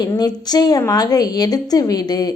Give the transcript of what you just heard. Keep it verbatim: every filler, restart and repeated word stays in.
நிச்சயமாக எடுத்துவிடு.